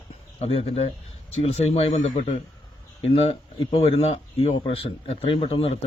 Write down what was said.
അദ്ദേഹത്തിന്റെ ചികിത്സയുമായി ബന്ധപ്പെട്ട് ഇന്ന് ഇപ്പോൾ വരുന്ന ഈ ഓപ്പറേഷൻ എത്രയും പെട്ടെന്ന് നടത്തുക.